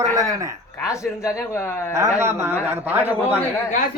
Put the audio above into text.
காசு இருந்தாதான். ஆமா, ஆமா, அங்க பாட்டில் கொடுப்பாங்க. காசு.